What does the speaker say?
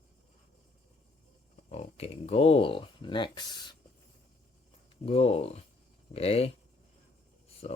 Okay, goal. Next. Goal. Okay. So,